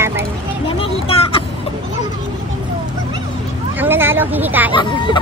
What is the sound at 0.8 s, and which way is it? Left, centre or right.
Vehicle, left.